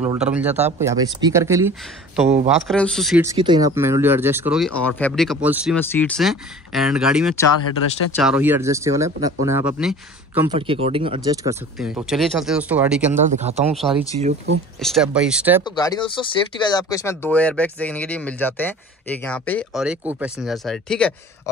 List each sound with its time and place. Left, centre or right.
0.0 s speech: centre
11.8 s speech: centre
13.1 s speech: centre
13.7 s speech: centre
14.1 s speech: centre
14.8 s speech: centre
15.6 s speech: centre